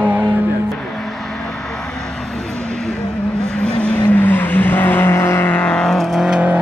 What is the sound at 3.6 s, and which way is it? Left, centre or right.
Vehicle, left.